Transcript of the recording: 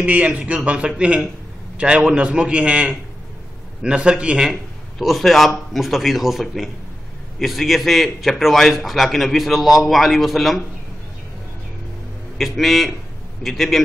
भी MCQs बन सकते हैं, चाहे वो नज़मों की हैं, नसर की हैं, तो उससे आप मुस्तफ़ीद हो सकते हैं। इस तरीके से चैप्टर वाइज अखलाक नबी सल्लल्लाहु अलैहि वसल्लम, इसमें जितने भी।